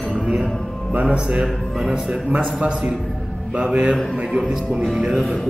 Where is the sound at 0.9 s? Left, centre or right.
Right.